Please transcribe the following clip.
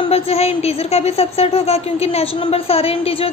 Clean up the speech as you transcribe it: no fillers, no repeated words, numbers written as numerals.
Number जो है integer का भी सबसेट होगा, क्योंकि नेचुरल नंबर सारे इंटीजर।